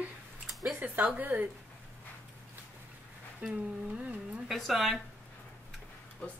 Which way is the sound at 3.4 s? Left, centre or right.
Right.